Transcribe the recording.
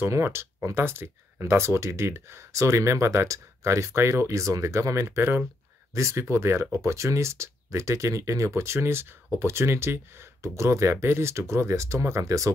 On what? On Thursday. And that's what he did. So remember that Khalif Kairo is on the government payroll. These people, they are opportunists. They take any opportunity to grow their bellies, to grow their stomach, and they're so